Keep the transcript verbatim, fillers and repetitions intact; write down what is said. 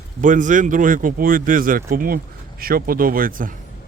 Бензин, другі купують дизель. Кому що подобається.